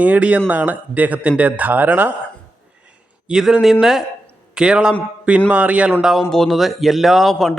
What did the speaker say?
നേടിയെന്നാണ് ഇദ്ദേഹത്തിന്റെ ധാരണ. ഇതിൽ നിന്ന് കേരളം പിന്മാറിയാൽ ഉണ്ടാവാൻ പോകുന്നത് എല്ലാ ഫണ്ട്.